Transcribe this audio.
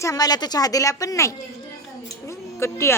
मला तर चहा दिला पण नाही. कट्टी.